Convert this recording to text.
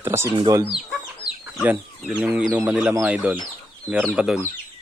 Trust in Gold. Yan, yun yung inuman nila mga idol. Meron pa doon.